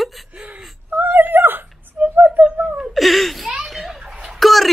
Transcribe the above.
Aia, sono fatto male. Corri.